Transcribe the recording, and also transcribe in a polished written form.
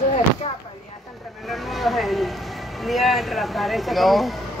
Se escapan y hacen tremendos nudos en lío entre las paredes. No.